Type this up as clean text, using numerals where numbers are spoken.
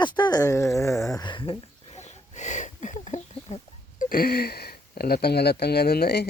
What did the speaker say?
Basta. Halatang halatang ano na eh.